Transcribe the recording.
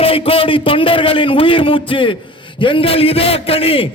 கோடி தொண்டர்களின் உயிர் மூச்சு, எங்கள் இதயக்கனி.